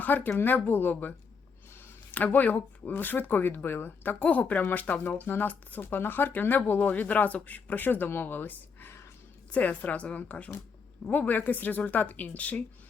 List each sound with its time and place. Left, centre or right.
0.0 s a woman's voice: left